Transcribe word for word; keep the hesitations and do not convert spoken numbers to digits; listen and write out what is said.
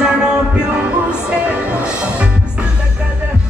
Sono più.